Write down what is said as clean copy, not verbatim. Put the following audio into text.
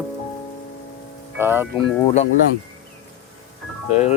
Gumulang lang. Pero